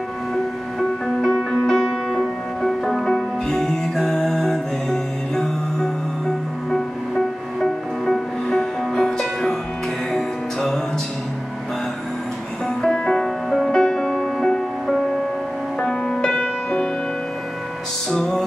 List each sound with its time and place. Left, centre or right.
0.7 s music: centre
7.6 s music: centre
12.6 s music: centre
18.1 s music: centre